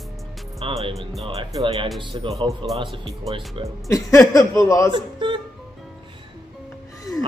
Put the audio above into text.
I don't even know. I feel like I just took a whole philosophy course, bro. Philosophy.